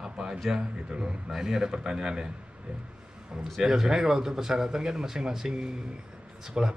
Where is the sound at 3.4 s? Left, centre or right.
Centre.